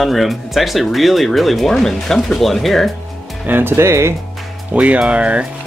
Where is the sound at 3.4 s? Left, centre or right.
Right.